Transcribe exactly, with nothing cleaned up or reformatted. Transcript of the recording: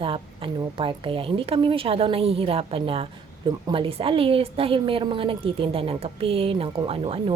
Sa ano park, kaya hindi kami masyadong nahihirapan na umalis-alis dahil mayroong mga nagtitinda ng kape, ng kung ano-ano.